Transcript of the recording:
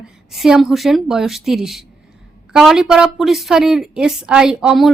সিয়াম হোসেন, বয়স 30। কাওয়ালীপাড়া পুলিশ ফাঁড়ির এসআই অমল